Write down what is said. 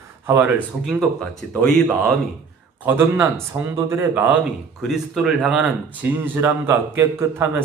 하와를 속인 것 같이 너희 마음이, 거듭난 성도들의 마음이 그리스도를 향하는 진실함과 깨끗함에서.